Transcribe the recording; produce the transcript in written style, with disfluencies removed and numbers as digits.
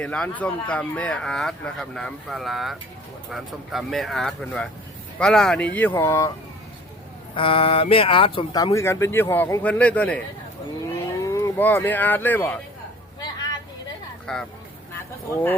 ร้านส้มตำแม่อาร์ตนะครับ น้ำปลาร้า ร้านส้มตำแม่อาร์ตเพิ่นว่าปลาร้านี่ยี่ห้อ แม่อาร์ตส้มตำคือกันเป็นยี่ห้อของเพิ่นเลยตัวนี้ บ่แม่อาร์ตเลยบ่ แม่อาร์ตดีเลยค่ะ ครับ โอ้